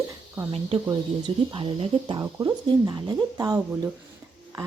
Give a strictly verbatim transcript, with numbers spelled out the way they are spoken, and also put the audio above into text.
কমেন্টও করে দিও। যদি ভালো লাগে তাও করো, যদি না লাগে তাও বলো।